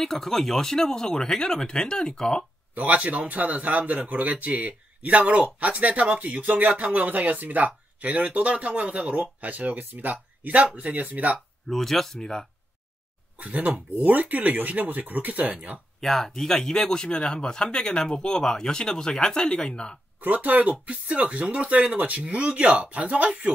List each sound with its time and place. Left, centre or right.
0.0 s speech: centre
2.7 s a man's voice: right
11.3 s speech: centre
13.4 s a man's voice: right
16.0 s speech: centre
20.2 s a man's voice: right